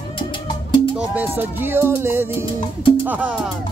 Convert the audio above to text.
Dos besos yo le di.